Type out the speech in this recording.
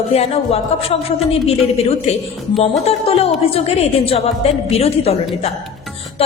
আনা ওয়াকফ সংশোধনী বিলের বিরুদ্ধে মমতার তোলা অভিযোগের এদিন জবাব দেন বিরোধী দলনেতা।